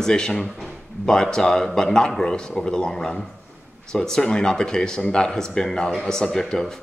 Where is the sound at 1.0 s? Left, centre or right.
Centre.